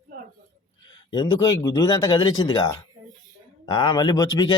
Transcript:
ఎందుకు ఈ దూదంతా కదిలిచ్చిందిగా? మళ్ళీ బొచ్చు పీకే.